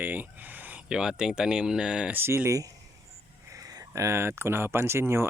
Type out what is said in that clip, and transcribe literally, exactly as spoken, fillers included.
Yung ating tanim na sili. At kung napapansin nyo.